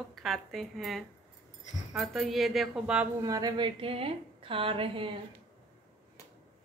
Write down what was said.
खाते हैं। और तो ये देखो बाबू हमारे बैठे हैं, खा रहे हैं।